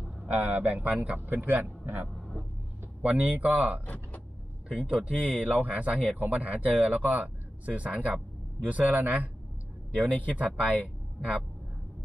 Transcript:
แบ่งปันกับเพื่อนๆนะครับ วันนี้ก็ ถึงจุดที่เราหาสาเหตุของปัญหาเจอ แล้วก็สื่อสารกับ user แล้วนะ เดี๋ยวในคลิปถัดไปนะครับ